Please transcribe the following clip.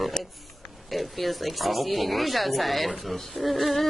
It feels like 60 degrees outside. Like this.